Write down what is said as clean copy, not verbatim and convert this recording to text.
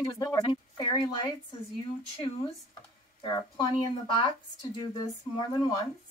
Fairy lights as you choose. There are plenty in the box to do this more than once.